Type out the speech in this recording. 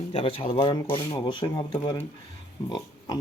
যারা ছাদ বাগান করেন অবশ্যই ভাবতে পারেন।